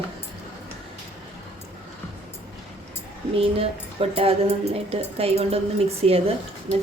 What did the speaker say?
മീൻ പൊട്ടാതെ നന്നായിട്ട് കൈ കൊണ്ടൊന്ന് മിക്സ് ചെയ്ത്.